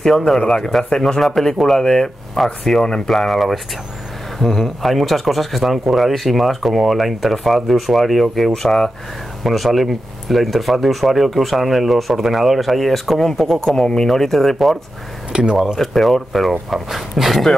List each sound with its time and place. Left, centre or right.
0.5 s speech: centre
0.8 s speech: centre
9.4 s speech: centre
13.7 s speech: centre
15.5 s speech: centre
15.8 s speech: centre